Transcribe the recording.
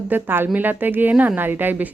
তাল মিলাতে গিয়ে না নারীরাই বেশি।